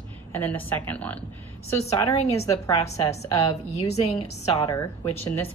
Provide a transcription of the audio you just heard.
and then the second one. So soldering is the process of using solder, which in this